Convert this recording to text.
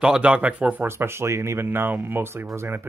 Dogpack 4/4 especially, and even now mostly Rosanna.